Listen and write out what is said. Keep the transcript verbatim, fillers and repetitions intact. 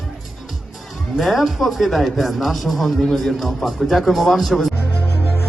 Не покидайте нашого неймовірного парку. Дякуємо вам, що ви.